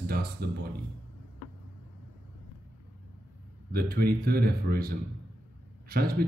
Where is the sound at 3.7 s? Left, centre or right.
Right.